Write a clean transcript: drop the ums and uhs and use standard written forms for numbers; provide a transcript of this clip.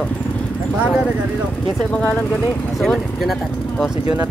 Bahala na ganito. Kinsa imong ngalan gani? Soon? Jonathan. Oh, si Jonathan.